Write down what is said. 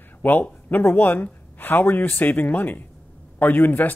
Well, number one, how are you saving money? Are you investing?